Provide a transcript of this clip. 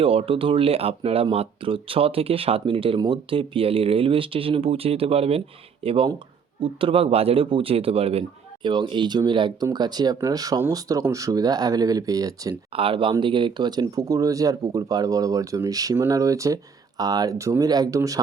Auto ধরলে আপনারা মাত্র 6 থেকে 7 মিনিটের মধ্যে পিয়ালি রেলওয়ে স্টেশনে পৌঁছে যেতে পারবেন এবং উত্তরভাগ বাজারেও পৌঁছে যেতে পারবেন। এবং এই জমির একদম কাছে আপনারা সমস্ত রকম সুবিধা অ্যাভেলেবেল পেয়ে যাচ্ছেন। আর বাম দিকে দেখতে পাচ্ছেন পুকুর রয়েছে, আর পুকুর পাড় বরাবর জমির সীমানা রয়েছে। আর জমির একদম।